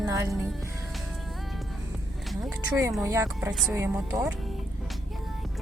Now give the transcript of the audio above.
Так, чуємо, як працює мотор.